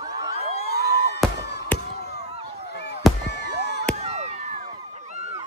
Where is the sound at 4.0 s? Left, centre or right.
Right.